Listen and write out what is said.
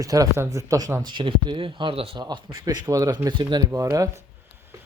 Bir tərəfdən cütdaşla tikilibdir. Hardasa 65 kvadrat metrdən ibarət.